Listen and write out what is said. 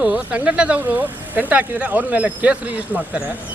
ಸಂಘಟನೆದವರು tent ಹಾಕಿದರೆ ಅವ್ರ ಮೇಲೆ ಕೇಸ್ ರಿಜಿಸ್ಟರ್ ಮಾಡ್ತಾರೆ.